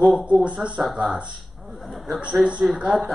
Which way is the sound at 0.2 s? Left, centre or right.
Right.